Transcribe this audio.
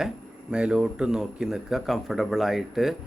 മേലോട്ട് നോക്കി നിൽക്കുക കംഫർട്ടബിളായിട്ട്.